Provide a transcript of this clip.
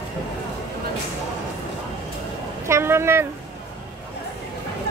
Cameraman.